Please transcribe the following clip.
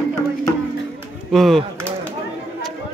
ओ।